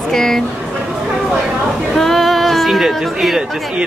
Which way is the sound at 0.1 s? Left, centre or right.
Centre.